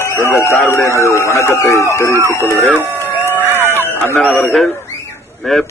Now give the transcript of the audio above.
எங்கள் சார்பில் எனது வணக்கத்தை தெரிவித்துக் கொள்கிறேன். அண்ணன் அவர்கள் நேற்று.